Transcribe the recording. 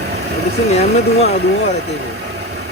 দেখছেন এমনি ধোঁয়া ধোঁয়া বাড়াইতে।